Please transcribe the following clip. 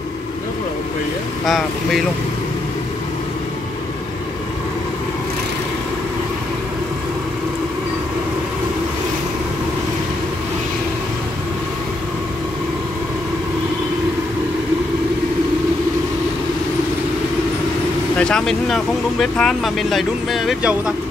Nó cũng là bột mì á. À, bột mì luôn. Tại sao mình không đun bếp than mà mình lại đun bếp dầu ta?